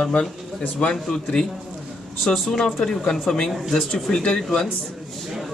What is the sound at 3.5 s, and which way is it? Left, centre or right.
Speech, centre.